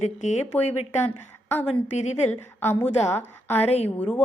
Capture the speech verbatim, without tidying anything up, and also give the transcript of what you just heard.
போய்விட்டான். அவன் பிரிவில் அமுதா அரை உருவ.